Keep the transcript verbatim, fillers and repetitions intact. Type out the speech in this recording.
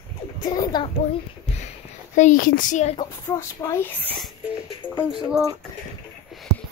Turn it that way. So you can see I got frostbite. Closer look.